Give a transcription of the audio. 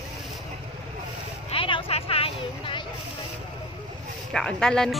Ai đâu xa xa gì đây. Rồi người ta lên.